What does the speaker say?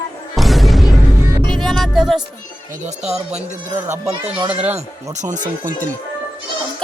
ಇದೇನಾತ ದೋಸ್ತ? ಏ ದೋಸ್ತ, ಅವ್ರು ಬಂದಿದ್ರು ರಬ್ಬಲ್ ತೊಗೊಂಡು ಹೊಡೆದ್ರ ಹೊಡ್ಸ್ಕೊಂಡು ಸುಮ್ ಕುಂತೀನಿ.